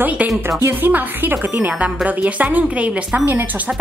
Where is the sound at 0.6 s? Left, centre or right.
Right.